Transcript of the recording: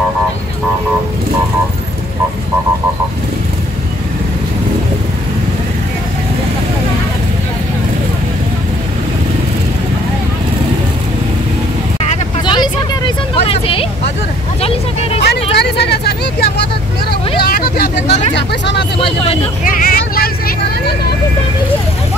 जलिसकेको रहेछ नि त मान्छे है। हजुर जलिसकेको रहेछ। अनि जलिसकेको छ नि त्यहाँ। म त मेरो उयो आएको त्यहाँ देख्दा त झ्यापै समातेँ मैले पनि।